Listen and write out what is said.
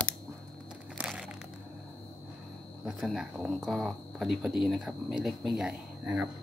ลักษณะองค์ก็พอดีพอดีนะครับไม่เล็กไม่ใหญ่นะครับ